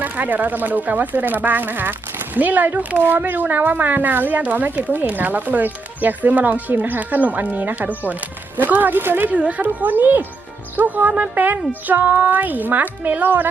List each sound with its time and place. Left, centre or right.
0.0 s speech: right
9.3 s speech: right